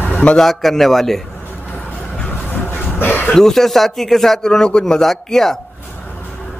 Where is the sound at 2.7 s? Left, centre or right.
Left.